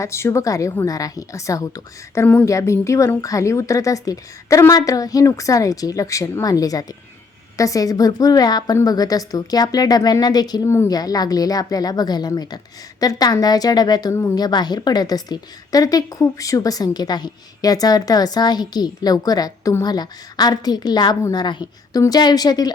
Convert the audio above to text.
शुभ कार्य होणार आहे असा होतो. तर मुंग्या भिंतीवरून खाली उतरत असतील तर मात्र हे नुकसानाचे लक्षण मानले जाते. तसेच भरपूर वेळा आपण बघत असतो की आपल्या डब्यांना देखील मुंग्या लागलेल्या आपल्याला बघायला मिळतात. तर तांदळाच्या डब्यातून मुंग्या बाहेर पडत असतील तर ते खूप शुभ संकेत आहे. याचा अर्थ असा आहे की लवकरात तुम्हाला आर्थिक लाभ होणार आहे. तुमच्या आयुष्यातील.